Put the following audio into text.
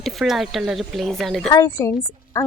Beautiful ആയിട്ടുള്ളൊരു place ആണിത്. Hi friends.